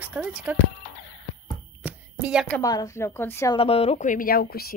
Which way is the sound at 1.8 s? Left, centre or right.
Centre.